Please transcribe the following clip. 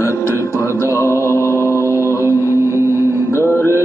पदां।